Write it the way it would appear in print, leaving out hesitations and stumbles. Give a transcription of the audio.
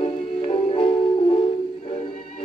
(no speech)